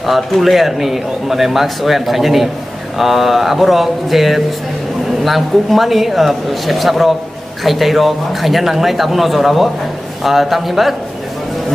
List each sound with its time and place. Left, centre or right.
0.0 s a man's voice: centre